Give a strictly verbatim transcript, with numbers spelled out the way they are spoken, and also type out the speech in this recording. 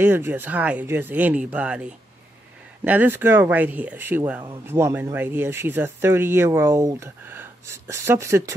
They'll just hire just anybody. Now, this girl right here, she, well, woman right here, she's a thirty-year-old substitute.